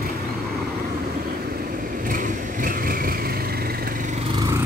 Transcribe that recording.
(no speech)